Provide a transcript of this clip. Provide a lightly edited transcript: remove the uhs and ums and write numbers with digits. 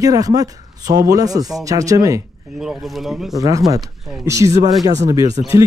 Rahmat. Sog' bo'lasiz, charchamang. Qo'ng'iroqda bo'lamiz. Rahmat. Ishingizni barakasini bersin.